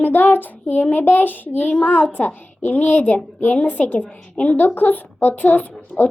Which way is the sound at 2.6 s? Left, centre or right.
Left.